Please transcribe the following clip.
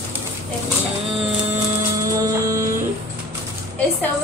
Esse é o